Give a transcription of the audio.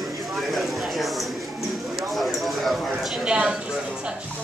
Chin down just a touch.